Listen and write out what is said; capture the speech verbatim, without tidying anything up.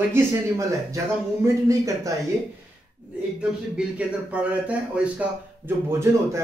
Sluggish animal है, ज़्यादा movement नहीं करता है, ये एकदम से बिल के अंदर पड़ा रहता है और इसका जो भोजन होता है।